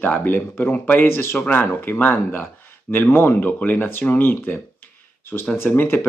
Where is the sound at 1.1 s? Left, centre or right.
Left.